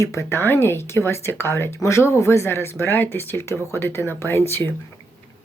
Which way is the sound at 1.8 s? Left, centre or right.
Left.